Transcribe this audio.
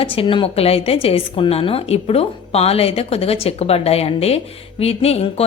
చిన్న ముక్కలు అయితే చేసుకున్నాను. ఇప్పుడు పాలు అయితే కొద్దిగా చిక్కబడ్డాయండి. వీటిని ఇంకో